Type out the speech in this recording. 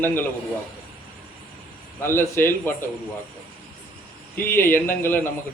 எண்ணங்களை உருவாக்கும், நல்ல செயல்பாட்டை உருவாக்கும். தீய எண்ணங்களை நமக்கு.